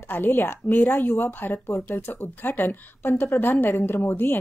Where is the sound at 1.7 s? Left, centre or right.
Left.